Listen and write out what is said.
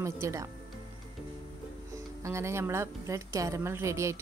കമഴ്ത്തിയിടാം. അങ്ങനെ നമ്മളെ bread caramel ready ആയിട്ടുണ്ട്.